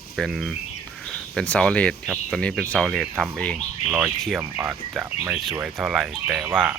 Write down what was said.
เป็นเสาเลสครับตอนนี้เป็นเสาเลสทำเองรอยเชื่อมอาจจะไม่สวยเท่าไหร่ แต่ว่า